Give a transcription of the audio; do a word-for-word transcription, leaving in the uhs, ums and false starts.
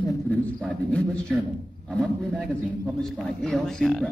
And produced by the English Journal, a monthly magazine published by A L C Press.